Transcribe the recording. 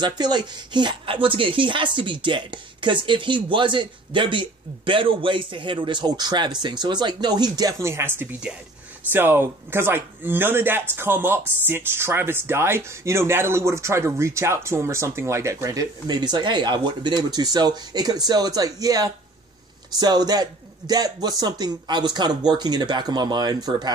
I feel like he, once again, he has to be dead. Because if he wasn't, there'd be better ways to handle this whole Travis thing. So it's like, no, he definitely has to be dead. So, because, like, none of that's come up since Travis died. You know, Natalie would have tried to reach out to him or something like that. Granted, maybe it's like, hey, I wouldn't have been able to. So it's like, yeah. So that was something I was kind of working in the back of my mind for the past